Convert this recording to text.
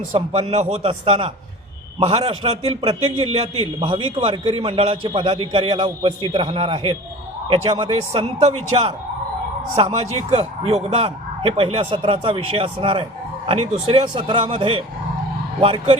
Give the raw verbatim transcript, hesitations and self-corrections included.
संपन्न होत असताना महाराष्ट्रातील प्रत्येक जिल्ह्यातील भाविक वारकरी मंडळाचे पदाधिकारी याला उपस्थित राहणार आहेत. याच्यामध्ये संत विचार, सामाजिक योगदान हे पहिल्या सत्राचा विषय असणार आहे आणि दुसऱ्या सत्रामध्ये वारकरी.